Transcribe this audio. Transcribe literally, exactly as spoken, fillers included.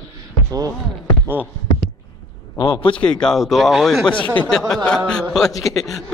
No, no. No, počkej, kámo, to ahoj, počkej, počkej.